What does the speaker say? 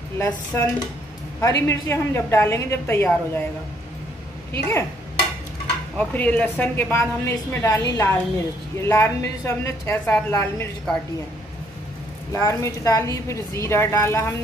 लहसुन, हरी मिर्ची हम जब डालेंगे जब तैयार हो जाएगा, ठीक है। और फिर ये लहसुन के बाद हमने इसमें डाली लाल मिर्च। ये लाल मिर्च हमने 6-7 लाल मिर्च काटी है, लाल मिर्च डाली। फिर ज़ीरा डाला हमने।